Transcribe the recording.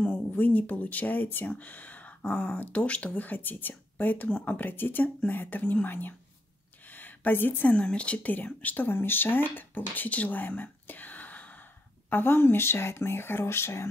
Вы не получаете то, что вы хотите. Поэтому обратите на это внимание. Позиция номер 4. Что вам мешает получить желаемое? А вам мешает, мои хорошие,